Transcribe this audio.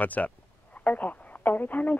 What's up? Okay. Every time I